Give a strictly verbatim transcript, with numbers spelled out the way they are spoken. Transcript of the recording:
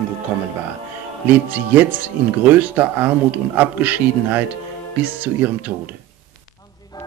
Gekommen war, lebt sie jetzt in größter Armut und Abgeschiedenheit bis zu ihrem Tode.